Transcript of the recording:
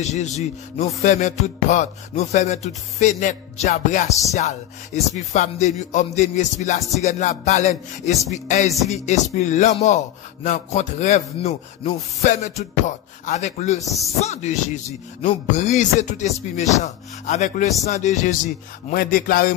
Jésus, nous fermons toute porte, nous fermons toute fenêtre diable racial, esprit femme de nuit, homme de nuit, esprit la sirène, la baleine, esprit Ezili, esprit la mort, dans contre rêve nous, nous fermons toute porte avec le sang de Jésus, nous brisons tout esprit méchant avec le sang de Jésus. Moi déclarer.